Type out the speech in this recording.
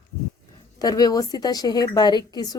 तर व्यवस्थित असे हे बारीक किसून.